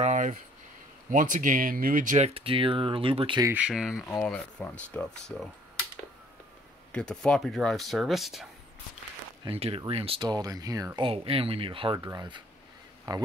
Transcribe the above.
Drive. Once again, new eject gear, lubrication, all that fun stuff. So get the floppy drive serviced and get it reinstalled in here. Oh, and we need a hard drive. I